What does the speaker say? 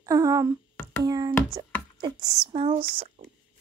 And it smells.